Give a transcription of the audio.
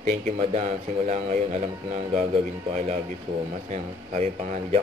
Thank you, madam. Simula ngayon, alam ko na ang gagawin ko. I love you so much. Sabi pa nga ni Jack.